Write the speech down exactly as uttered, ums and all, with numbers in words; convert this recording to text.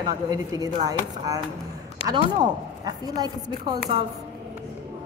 Cannot do anything in life, and I don't know. I feel like it's because of